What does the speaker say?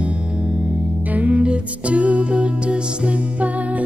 And it's too good to slip by.